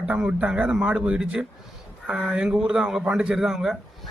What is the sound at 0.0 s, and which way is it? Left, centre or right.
A man's voice, centre.